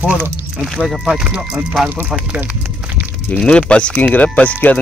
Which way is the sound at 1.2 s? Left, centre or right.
Centre.